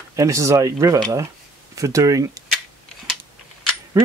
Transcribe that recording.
And this is a riveter for doing